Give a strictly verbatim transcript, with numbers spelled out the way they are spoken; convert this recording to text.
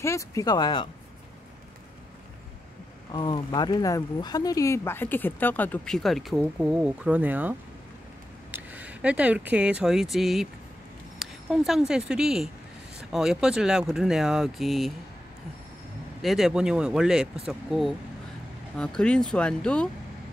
계속 비가 와요. 어, 마를 날 뭐 하늘이 맑게 갰다가도 비가 이렇게 오고 그러네요. 일단 이렇게 저희 집 홍상새술이 어, 예뻐지려고 그러네요. 여기 레드 에보니 원래 예뻤었고, 어, 그린 스완도.